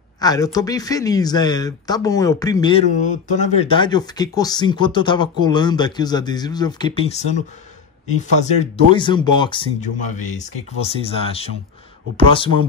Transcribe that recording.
Cara, eu tô bem feliz, né? Tá bom, é o primeiro. Eu tô, na verdade, eu fiquei enquanto eu tava colando aqui os adesivos, eu fiquei pensando em fazer dois unboxing de uma vez. O que que vocês acham? O próximo